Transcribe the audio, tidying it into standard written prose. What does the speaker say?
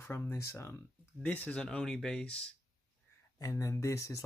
From this, this is an Oni base, and then this is